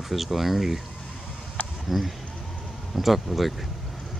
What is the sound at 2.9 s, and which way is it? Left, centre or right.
Speech, centre.